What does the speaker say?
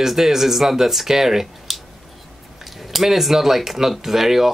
Is this? It's not that scary. I mean, it's not like, not very